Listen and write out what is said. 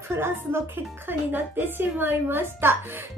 プラスの結果になってしまいました。